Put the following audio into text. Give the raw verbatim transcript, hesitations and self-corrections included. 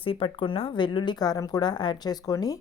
పట్టుకున్న వెల్లుల్లి కారం కూడా యాడ్ చేసుకొని.